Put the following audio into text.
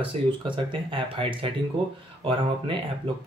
से यूज़ कर सकते हैं app hide setting को और हम अपने ऐप लॉक।